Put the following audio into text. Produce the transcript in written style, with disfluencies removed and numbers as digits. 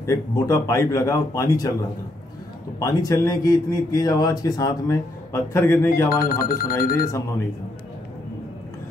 एक मोटा पाइप लगा और पानी चल रहा था। तो पानी चलने की इतनी तेज़ आवाज़ के साथ में पत्थर गिरने की आवाज़ वहाँ पे सुनाई दे, ये संभव नहीं था।